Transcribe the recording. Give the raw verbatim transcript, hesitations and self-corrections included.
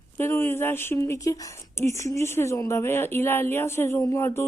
Ben o yüzden şimdiki üçüncü sezonda veya ilerleyen sezonlarda.